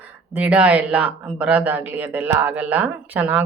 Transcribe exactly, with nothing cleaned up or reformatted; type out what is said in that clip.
ದಿಡ ಎಲ್ಲ ಬರೋದಾಗಲಿ ಅದೆಲ್ಲ ಆಗಲ್ಲ, ಚೆನ್ನಾಗಿ.